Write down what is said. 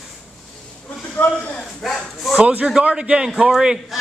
Close your guard again, Corey.